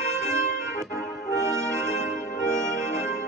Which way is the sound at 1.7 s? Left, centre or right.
Right.